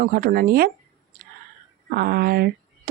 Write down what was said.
ঘটনা নিয়ে। আর।